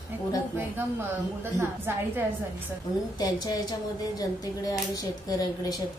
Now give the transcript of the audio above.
खूप एकदम बोलतात ना, जाळी तयार झाली सर. म्हणून त्यांच्या याच्यामध्ये जनतेकडे आणि शेतकऱ्यांकडे.